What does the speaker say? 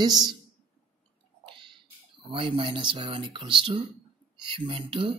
This y minus y1 equals to m into.